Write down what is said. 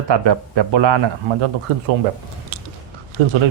ตัดแบบโบราณอ่ะ มันต้องขึ้นทรงแบบ ขึ้นทรงด้วย